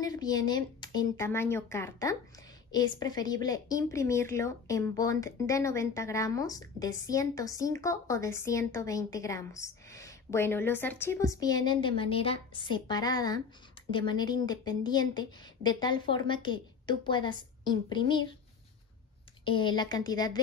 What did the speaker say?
Viene en tamaño carta. Es preferible imprimirlo en bond de 90 gramos, de 105 o de 120 gramos. Bueno, los archivos vienen de manera separada, de manera independiente, de tal forma que tú puedas imprimir la cantidad de